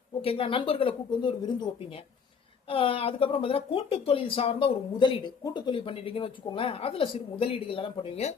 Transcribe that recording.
ஓகேங்களா? நண்பர்களை கூட்டு வந்து ஒரு விருந்து வைப்பீங்க. அதுக்கப்புறம் பார்த்தீங்கன்னா கூட்டு தொழில் சார்ந்த ஒரு முதலீடு, கூட்டு தொழில் பண்ணிட்டீங்கன்னு வச்சுக்கோங்களேன், அதில் சிறு முதலீடுகள் எல்லாம் பண்ணுவீங்க.